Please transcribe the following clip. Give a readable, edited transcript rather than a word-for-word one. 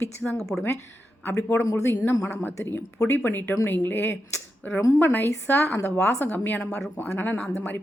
பிச்சு தாங்க போடுவேன். அப்படி போடும்பொழுது இன்னும் மணமாக தெரியும். பொடி பண்ணிட்டோம்னு வைங்களே, ரொம்ப நைஸாக அந்த வாசம் கம்மியான மாதிரி இருக்கும். அதனால் நான் அந்த மாதிரி.